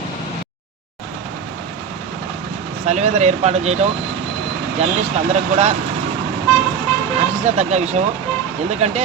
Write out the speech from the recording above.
చలివేంద్ర ఏర్పాటు చేయడం జర్నలిస్టులు అందరికి కూడా హర్షించదగ్గ విషయం. ఎందుకంటే.